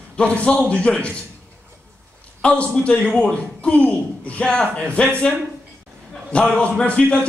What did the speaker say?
Doch ik vooral de jeugd. Alles moet tegenwoordig cool, gaaf en vet zijn. Nou, dat was bij mijn friet.